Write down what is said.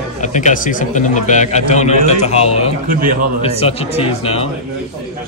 I think I see something in the back. I don't know if that's a holo. It could be a holo. It's such a tease now.